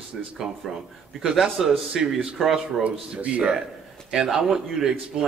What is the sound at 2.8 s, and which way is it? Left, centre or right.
Speech, right.